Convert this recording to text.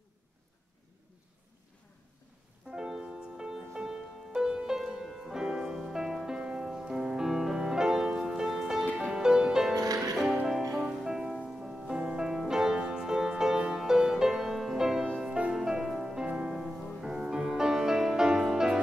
(no speech)